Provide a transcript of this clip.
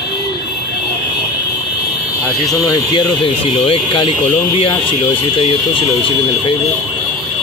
Así son los entierros en Siloé, Cali, Colombia. Siloé 7 YouTube, Siloé Visible en el Facebook.